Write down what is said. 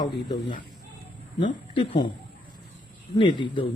ဒီ3ညနော်1ခွန်2ဒီ3ည။